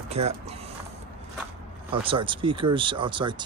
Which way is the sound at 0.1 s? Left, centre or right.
Centre.